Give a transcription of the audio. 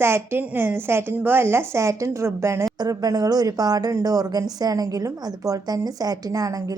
Satin ബോ അല്ല, satin റിബണുകൾ ഒരുപാടുണ്ട്. ഓർഗൻസ് ആണെങ്കിലും അതുപോലെ തന്നെ സാറ്റിൻ ആണെങ്കിലും.